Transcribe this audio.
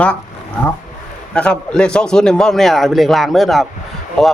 เนาะเอา นะครับ เลข20เนี่ยว่าเนี่ยอาจเป็นเลขลางเด้อนะครับเพราะว่า